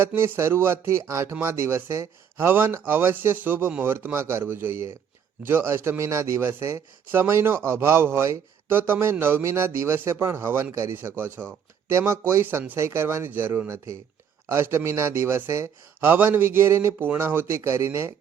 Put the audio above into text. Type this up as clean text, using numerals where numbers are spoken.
વ્રતની શરૂઆતથી આઠમા દિવસે હવન અવશ્ય શુભ મુહૂર્તમાં કરવું જોઈએ. જો અષ્ટમીના દિવસે સમયનો અભાવ હોય તો તમે નવમીના દિવસે પણ હવન કરી શકો છો, તેમાં કોઈ સંશય કરવાની જરૂર નથી. અષ્ટમીના દિવસે હવન વગેરેની પૂર્ણાહુતિ કરીને.